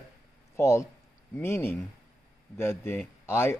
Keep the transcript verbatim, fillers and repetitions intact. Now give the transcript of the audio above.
Fault, meaning that the I.